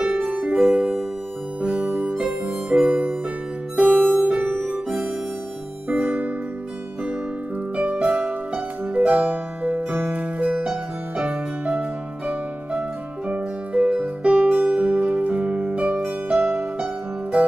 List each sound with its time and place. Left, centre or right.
0.0 s music: right
1.6 s harmonica: right
3.7 s music: right
7.7 s music: right
13.3 s music: right